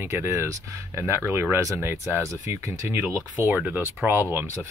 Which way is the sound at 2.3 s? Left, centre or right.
Right.